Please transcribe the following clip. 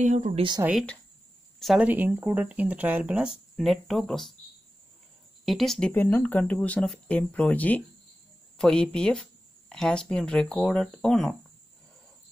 We have to decide salary included in the trial balance, net or gross. It is depend on contribution of employee for EPF has been recorded or not.